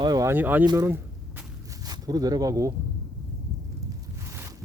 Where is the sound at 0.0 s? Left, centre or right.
Centre.